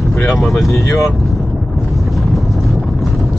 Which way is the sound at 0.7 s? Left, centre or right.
Left.